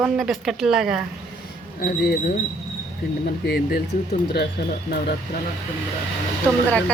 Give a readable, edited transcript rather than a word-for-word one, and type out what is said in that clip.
ఉన్నాయి బిస్కెట్లాగా. అదేదో పిండి మనకి ఏం తెలుసు, 9 రకాలు నవరత్నాలు, 9 రకాలు. 9 రకాలు.